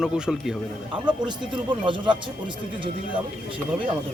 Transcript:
কৌশল কি হবে দাদা? আমরা পরিস্থিতির উপর নজর রাখছি, পরিস্থিতি যেদিকে যাবে সেভাবেই আমাদের।